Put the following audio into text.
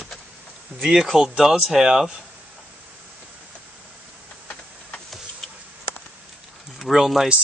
Vehicle does have real nice